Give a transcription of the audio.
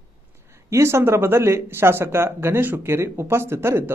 ಈ ಸಂದರ್ಭದಲ್ಲಿ ಶಾಸಕ ಗಣೇಶ್ ಹುಕ್ಕೇರಿ ಉಪಸ್ಥಿತರಿದ್ದರು.